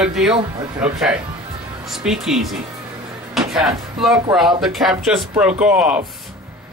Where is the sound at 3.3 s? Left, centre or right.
Centre.